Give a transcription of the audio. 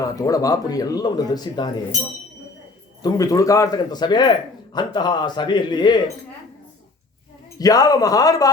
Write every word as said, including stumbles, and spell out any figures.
ತೋಳಬಾಪುರಿ ಎಲ್ಲವನ್ನು ಧರಿಸಿದ್ದಾನೆ. ತುಂಬಿ ತುಳುಕಾಡ್ತಕ್ಕಂಥ ಸಭೆ. ಅಂತಹ ಸಭೆಯಲ್ಲಿ ಯಾವ ಮಹಾನುಭಾವ.